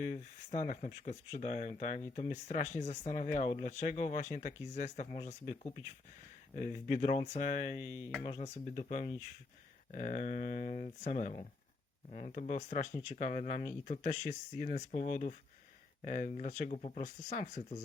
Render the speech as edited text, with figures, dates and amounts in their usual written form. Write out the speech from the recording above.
W Stanach na przykład sprzedają, tak? I to mnie strasznie zastanawiało, dlaczego właśnie taki zestaw można sobie kupić w Biedronce i można sobie dopełnić samemu. No, to było strasznie ciekawe dla mnie i to też jest jeden z powodów, dlaczego po prostu sam chcę to.